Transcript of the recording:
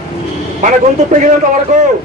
మన గొంతు తెగినంత వరకు.